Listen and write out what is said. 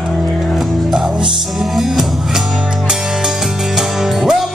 I will sing you. Well.